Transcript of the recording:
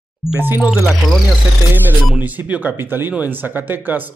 Vecinos de la colonia CTM del municipio capitalino en Zacatecas